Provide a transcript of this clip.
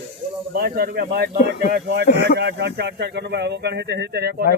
22 રૂપિયા, 22, 22, 4, 6, 5, 8, 7, 4, 4, 4, 69, 70, 71.